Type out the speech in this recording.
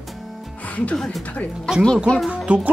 誰誰？違う、これどっか。